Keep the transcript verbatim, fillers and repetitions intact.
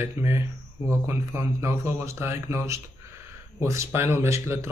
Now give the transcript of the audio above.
Nightmare were confirmed. Nova was diagnosed with spinal muscular.